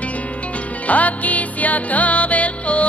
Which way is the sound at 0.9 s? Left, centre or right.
Left.